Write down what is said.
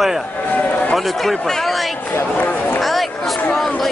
Player on the Clippers. I like Chris Paul and Blake.